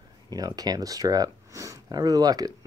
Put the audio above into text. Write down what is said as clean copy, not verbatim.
You know, canvas strap. I really like it.